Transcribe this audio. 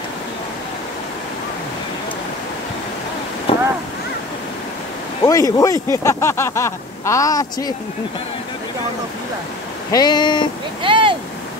Uy, uy. Ah, ching. Hey.